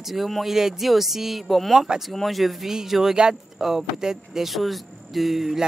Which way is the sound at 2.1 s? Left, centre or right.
Centre.